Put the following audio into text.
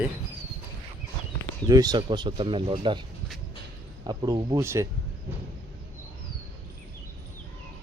જોઈ શકો છો તમે, લોડર આપણું ઊભું છે.